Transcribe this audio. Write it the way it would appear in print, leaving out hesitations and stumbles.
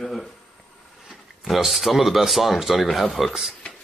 You know, some of the best songs don't even have hooks.